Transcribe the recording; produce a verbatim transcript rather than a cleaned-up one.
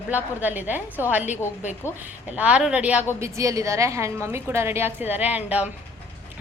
ದೊಡ್ಡಬಳ್ಳಾಪುರದಲ್ಲಿದೆ. So ಅಲ್ಲಿಗೆ ಹೋಗಬೇಕು. ಎಲ್ಲರೂ ರೆಡಿ ಆಗೋ ಬ್ಯುಸಿಯಲ್ಲಿದ್ದಾರೆ. ಆ್ಯಂಡ್ ಮಮ್ಮಿ ಕೂಡ ರೆಡಿ ಆಗ್ತಿದ್ದಾರೆ. ಆ್ಯಂಡ್.